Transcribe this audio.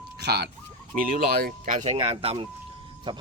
ขาดมีริ้วรอยการใช้งานตาม สภาพ